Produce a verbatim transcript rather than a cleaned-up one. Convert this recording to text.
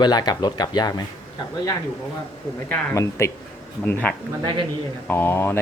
เวลากลับรถกลับยากไหม กลับก็ยากอยู่เพราะว่าผมไม่กล้า มันติดมันหัก มันได้แค่นี้เองครับ อ๋อ